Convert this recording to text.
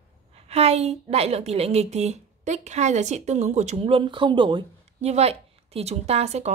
Hai đại lượng tỷ lệ nghịch thì tích hai giá trị tương ứng của chúng luôn không đổi. Như vậy thì chúng ta sẽ có.